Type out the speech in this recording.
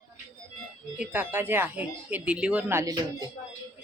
हे काका जे आहे हे दिल्लीवरून आलेले होते.